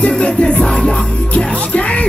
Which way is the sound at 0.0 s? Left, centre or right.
Left.